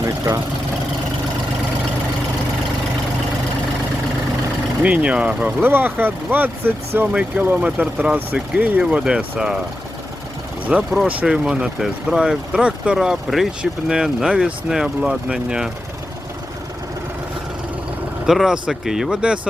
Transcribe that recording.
Міні-Агро Глеваха, 27-й кілометр траси Київ-Одеса. Запрошуємо на тест-драйв трактора, причіпне, навісне обладнання. Траса Київ-Одеса.